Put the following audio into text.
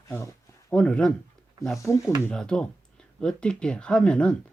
오늘은 나쁜 꿈이라도 어떻게 하면은